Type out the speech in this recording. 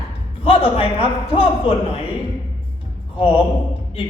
ข้อต่อไปครับ ชอบส่วนไหน ของอีก